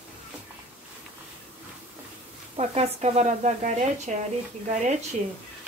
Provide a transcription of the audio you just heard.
Пока сковорода горячая, орехи горячие.